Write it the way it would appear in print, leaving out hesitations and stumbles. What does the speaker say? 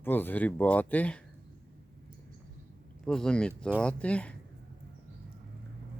Позгрібати, позамітати.